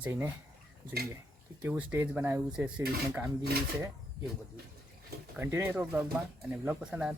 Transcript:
જઈને જોઈએ કે કેવું સ્ટેજ બનાવ્યું છે, સી રીતની કામગીરી છે, એવું બધું. કન્ટિન્યુ રહો બ્લોગમાં અને બ્લોગ પસંદ આવે.